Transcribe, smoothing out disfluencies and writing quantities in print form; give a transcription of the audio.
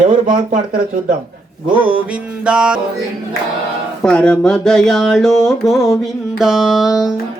ఎవరు బాగా పాడతారో చూద్దాం. గోవిందా పరమదయాళో గోవిందా.